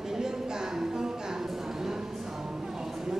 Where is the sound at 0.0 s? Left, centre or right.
Centre.